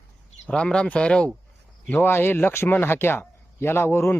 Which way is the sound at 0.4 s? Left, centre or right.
Centre.